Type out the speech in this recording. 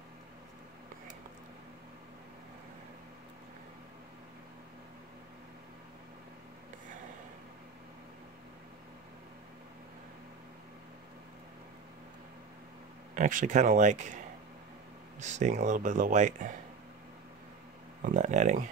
I actually kind of like seeing a little bit of the white on that netting.